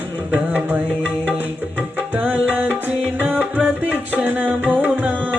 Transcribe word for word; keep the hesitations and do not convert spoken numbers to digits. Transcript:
బంధమై తలచిన ప్రతి క్షణమున.